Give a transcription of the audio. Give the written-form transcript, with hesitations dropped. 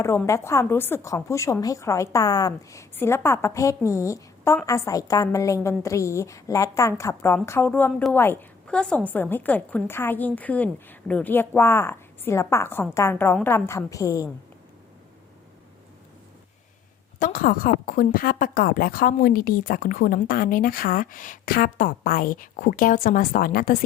รมณ์และความรู้สึกของผู้ชมให้คล้อยตาม ศิลปะประเภทนี้ต้องอาศัยการบรรเลงดนตรีและการขับร้องเข้าร่วมด้วย เพื่อส่งเสริมให้เกิดคุณค่ายิ่งขึ้น หรือเรียกว่า ศิลปะของการร้องรำทำเพลง ต้องขอขอบคุณภาพประกอบและข้อมูลดีๆ จากคุณครูน้ำตาลด้วยนะคะ คาบต่อไปครูแก้วจะมาสอนนาฏศิลป์